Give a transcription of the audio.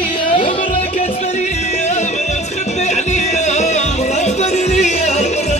ومرة كتبان ليا، مرة تخبي عليا، مرة تباني ليا، مرة.